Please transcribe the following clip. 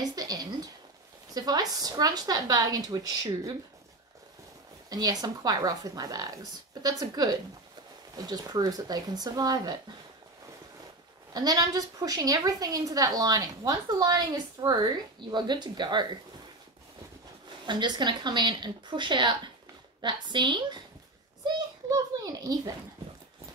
There's the end. So if I scrunch that bag into a tube, and yes, I'm quite rough with my bags, but that's a good. It just proves that they can survive it. And then I'm just pushing everything into that lining. Once the lining is through, you are good to go. I'm just going to come in and push out that seam. See, lovely and even.